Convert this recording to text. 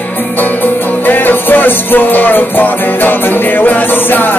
In a first floor apartment on the near west side.